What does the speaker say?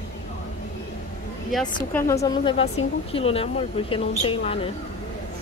E açúcar nós vamos levar 5 quilos, né, amor? Porque não tem lá, né?